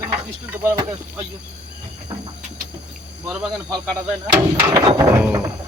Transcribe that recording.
বড় বাগান, বড় বাগানে ফল কাটা যায় না। ও।